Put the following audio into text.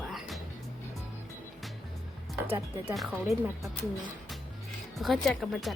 เดี๋ยวจัดของเล่นมาแป๊บนึงนะ แล้วก็จะกลับมาจัด